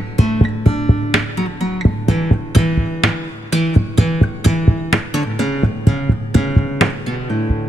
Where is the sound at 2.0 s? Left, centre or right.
Centre.